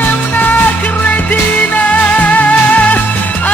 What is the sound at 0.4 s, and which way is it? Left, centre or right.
Music, left.